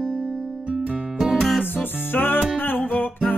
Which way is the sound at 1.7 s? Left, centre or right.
Left.